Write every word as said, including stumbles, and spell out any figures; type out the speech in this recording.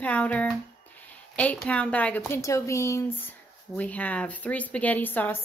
Powder, eight pound bag of pinto beans. We have three spaghetti sauce.